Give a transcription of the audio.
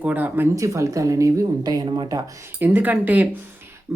కూడా మంచి ఫలితాలు అనేవి ఉంటాయి అన్నమాట. ఎందుకంటే.